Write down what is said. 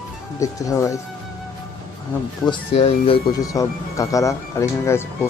দেখতে থাকো গাইস, পুরো সেরা এনজয় করছে সব কাকারা। আর এখানে গাইস।